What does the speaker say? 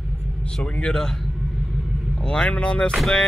So we can get a alignment on this thing.